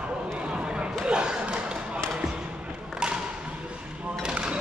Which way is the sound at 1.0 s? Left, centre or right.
Right.